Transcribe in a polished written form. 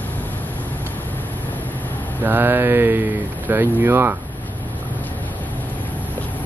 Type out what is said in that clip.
Đây, trái nhựa.